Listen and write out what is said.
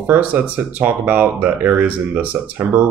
First, let's talk about the areas in the September